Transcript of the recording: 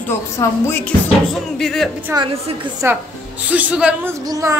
90. Bu ikisi uzun, bir tanesi kısa. Suçlularımız bunlar.